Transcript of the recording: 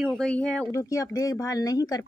हो गई है, उनकी आप देखभाल नहीं कर।